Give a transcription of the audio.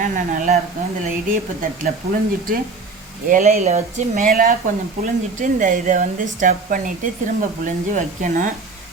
நல்லாயிருக்கும். இதில் இடியப்ப தட்டில் புழிஞ்சிட்டு இலையில வச்சு மேலாக கொஞ்சம் புழிஞ்சிட்டு இந்த இதை வந்து ஸ்டஃப் பண்ணிவிட்டு திரும்ப புழிஞ்சு வைக்கணும்.